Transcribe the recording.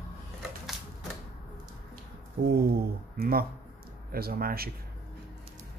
Na, ez a másik.